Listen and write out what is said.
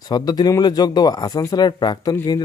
সদ্য তৃণমূলে যোগ দেওয়া আসানসোলের প্রাক্তন কেন্দ্রীয়।